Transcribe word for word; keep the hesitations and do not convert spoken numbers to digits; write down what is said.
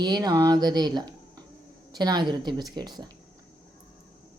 ಏನು ಆಗೋದೇ ಇಲ್ಲ, ಚೆನ್ನಾಗಿರುತ್ತೆ ಬಿಸ್ಕೆಟ್ಸ್.